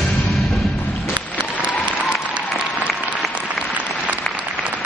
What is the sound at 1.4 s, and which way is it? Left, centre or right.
Applause, centre.